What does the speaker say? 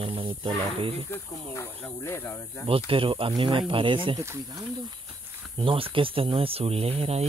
Hermanito de la Riri. Esto es como la hulera, ¿verdad? Vos, pero a mí me parece. Gente cuidando. No, es que esta no es hulera ahí.